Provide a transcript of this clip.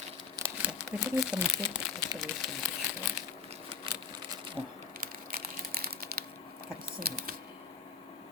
Так, пригріта машинку кокосовою книжечкою. О, красиво.